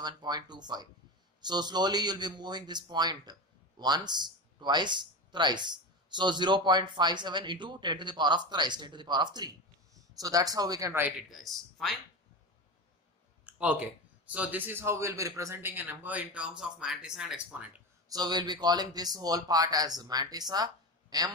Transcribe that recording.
7.25. So slowly you'll be moving this point once, twice, thrice. So 0.57 into 10 to the power of thrice, 10 to the power of 3. So that's how we can write it, guys. Fine. Okay. So this is how we'll be representing a number in terms of mantissa and exponent. So we'll be calling this whole part as mantissa, M.